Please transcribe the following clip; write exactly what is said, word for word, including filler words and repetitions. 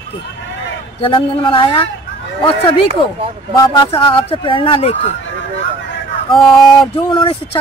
जन्मदिन मनाया और सभी को बाबा साहब से प्रेरणा लेके और जो उन्होंने शिक्षा।